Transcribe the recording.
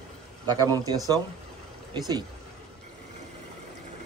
Dá aquela manutenção. É isso aí.